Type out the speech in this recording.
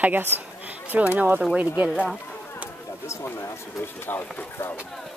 I guess there's really no other way to get it up. Yeah, this one, the observation tower is pretty crowded.